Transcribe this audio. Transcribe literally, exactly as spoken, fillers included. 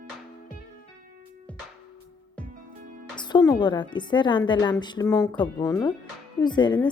Son olarak ise rendelenmiş limon kabuğunu üzerine.